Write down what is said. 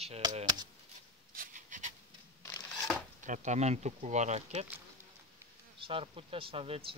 Tratamentul cu varachet, s-ar putea să aveți.